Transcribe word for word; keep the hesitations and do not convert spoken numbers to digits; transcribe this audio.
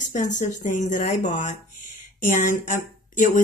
Expensive thing that I bought, and um, it was.